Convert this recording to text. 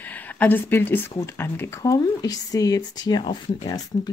Also das Bild ist gut angekommen. Ich sehe jetzt hier auf den ersten Blick